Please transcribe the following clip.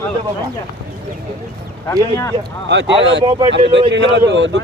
હાલો, પોપટ લઈ લો, 11.